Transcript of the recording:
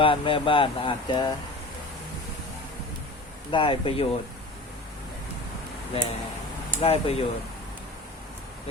บ้านแม่บ้านอาจจะ ได้ประโยชน์ และ ได้ประโยชน์